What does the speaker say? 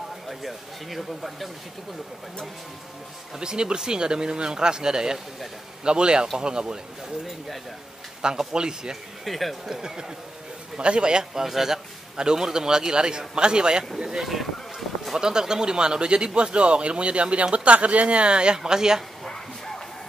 Oh iya, sini 24 jam, di situ pun 24 jam. Tapi sini bersih, nggak ada minuman keras, nggak ada ya? Nggak ada. Nggak boleh alkohol, nggak boleh. Nggak boleh, nggak ada. Tangkap polisi ya. Iya, betul. Makasih Pak ya, Pak Abdul Razak. Ada umur ketemu lagi, laris. Makasih ya Pak ya. Siapa tahu ntar ketemu di mana? Udah jadi bos dong, ilmunya diambil yang betah kerjanya ya. Makasih ya.